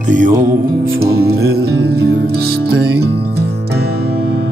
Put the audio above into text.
The old familiar sting.